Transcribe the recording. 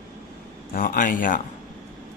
然后按一下。